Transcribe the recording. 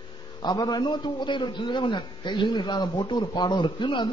அவர் என்ன உதயில வச்சிருக்காங்க, கொஞ்சம் கைசிங்க ராகம் போட்டு ஒரு பாடம் இருக்குன்னு அது.